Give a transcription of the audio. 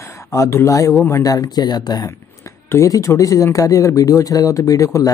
धुलाई एवं भंडारण किया जाता है। तो ये थी छोटी सी जानकारी। अगर वीडियो अच्छा लगा तो वीडियो को लाइक।